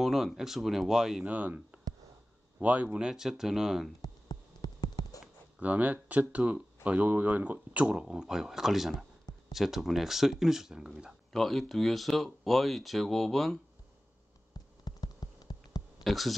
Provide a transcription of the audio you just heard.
는 x분의 y는 y분의 z는 그 다음에 z, 요, 이쪽으로 봐요. 헷갈리잖아. z분의 x 이런 식으로 되는 겁니다. 자, 이 두 개에서 y제곱은.